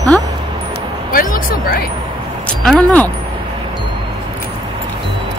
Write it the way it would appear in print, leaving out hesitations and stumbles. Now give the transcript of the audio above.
Huh? Why does it look so bright? I don't know.